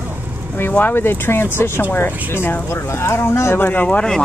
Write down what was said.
I mean, why would they transition where, you know? I don't know. Where the water line?